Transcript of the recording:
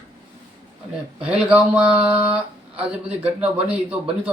અને પહેલગામમાં આજે બધી ઘટના બની તો.